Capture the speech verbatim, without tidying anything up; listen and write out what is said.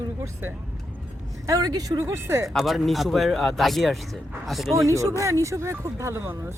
শুরু করছে? হ্যাঁ, ওরা কি শুরু করছে? আবার নিশু ভাইয়ের আহ, দাগি আসছে, সেটা নিয়ে কি ও নিশু বলবেন? ভাইয়া, নিশু ভাইয়া খুব ভালো মানুষ।